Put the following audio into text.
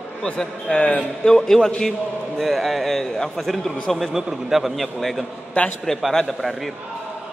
Pois é, eu aqui, ao fazer a introdução mesmo, eu perguntava à minha colega: estás preparada para rir?